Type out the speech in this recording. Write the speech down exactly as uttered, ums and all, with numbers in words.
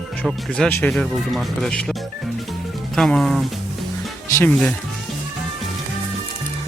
Çok güzel şeyler buldum arkadaşlar. Tamam. Şimdi.